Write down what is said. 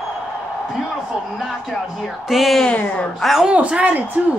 Beautiful knockout here. Damn. I almost had it too.